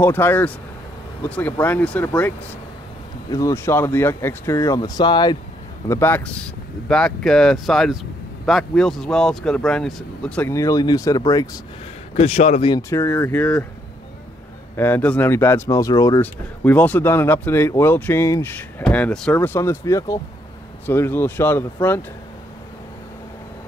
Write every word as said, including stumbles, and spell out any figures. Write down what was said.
Tires. Looks like a brand new set of brakes. Here's a little shot of the exterior on the side. On the back, back uh, side is back wheels as well. It's got a brand new, looks like a nearly new set of brakes. Good shot of the interior here. And doesn't have any bad smells or odors. We've also done an up-to-date oil change and a service on this vehicle. So there's a little shot of the front.